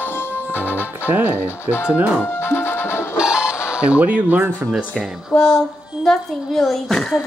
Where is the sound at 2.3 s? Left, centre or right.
Left.